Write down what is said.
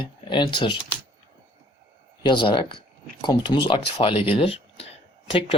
Enter yazarak komutumuz aktif hale gelir. Tekrar.